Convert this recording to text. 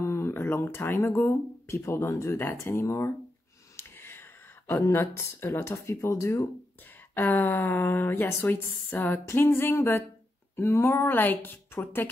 A long time ago. People don't do that anymore. Not a lot of people do. Yeah, so it's cleansing, but more like